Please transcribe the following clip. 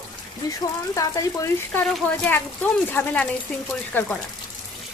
ভীষণ তাড়াতাড়ি পরিষ্কারও হয়ে যায়, একদম ঝামেলা নেই সিঙ্ক পরিষ্কার করা।